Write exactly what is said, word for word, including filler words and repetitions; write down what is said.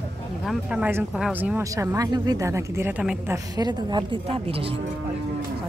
E vamos para mais um curralzinho mostrar mais novidade aqui diretamente da Feira do Gado de Itabira, gente.